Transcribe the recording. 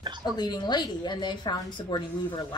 a leading lady, and they found Sigourney Weaver.